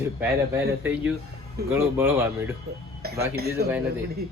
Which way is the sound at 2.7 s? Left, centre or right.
Right.